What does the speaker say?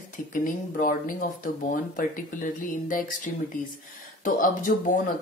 Thickening, broadening of the bone, particularly in the extremities. तो अब जो बोन होता